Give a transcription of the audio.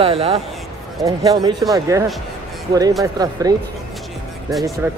Lá é realmente uma guerra, porém mais pra frente, né, a gente vai.